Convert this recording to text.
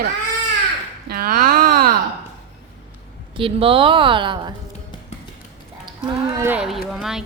อ๋อ กินบ่เราอะ นุ่มเอื่อยอยู่มา